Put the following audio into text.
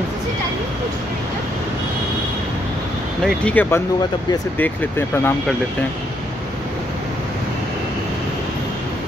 नहीं ठीक है, बंद होगा तब भी ऐसे देख लेते हैं, प्रणाम कर लेते हैं।